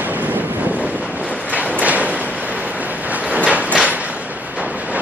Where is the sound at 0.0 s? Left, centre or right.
Right.